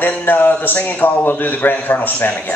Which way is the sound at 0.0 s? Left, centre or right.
Left.